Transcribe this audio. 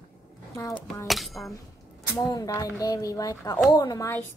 Mä maistan Mountain Dew, vaikka oon maistanut.